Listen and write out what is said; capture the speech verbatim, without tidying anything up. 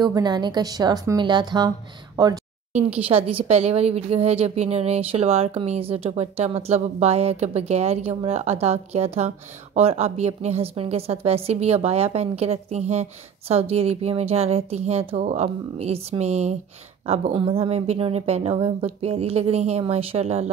बनाने का शर्फ मिला था। और इनकी शादी से पहले वाली वीडियो है जब इन्होंने शलवार कमीज़ और दुपट्टा मतलब अबाया के बगैर ये उम्रा अदा किया था। और अब ये अपने हस्बैंड के साथ वैसे भी अबाया पहन के रखती हैं सऊदी अरेबिया में जहाँ रहती हैं, तो अब इसमें अब उम्रा में भी इन्होंने पहना हुआ है, बहुत प्यारी लग रही हैं माशाअल्लाह।